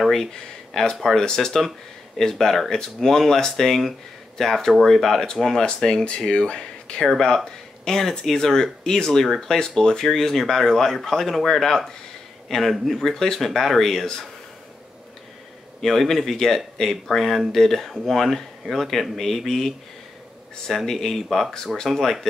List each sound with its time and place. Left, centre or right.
0.0 s a sound: centre
0.3 s speech: centre
6.0 s speech: left
7.8 s speech: centre
12.9 s speech: centre
15.8 s speech: centre